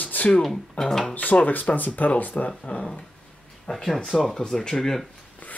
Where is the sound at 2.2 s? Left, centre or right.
Left.